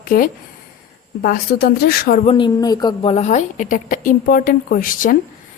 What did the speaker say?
বাস্তুতন্ত্রের সর্বনিম্ন একক বলা হয়। এটা একটা ইম্পর্টেন্ট কোয়েশ্চেন।